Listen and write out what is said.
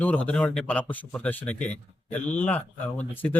217ನೇ ಫಲಪುಷ್ಪ ಪ್ರದರ್ಶನಕ್ಕೆ ಎಲ್ಲ ಒಂದು ಸಿದ್ಧ.